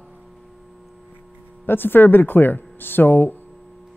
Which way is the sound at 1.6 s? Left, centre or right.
Left.